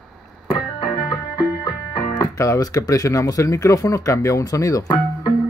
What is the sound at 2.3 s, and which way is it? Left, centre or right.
Speech, left.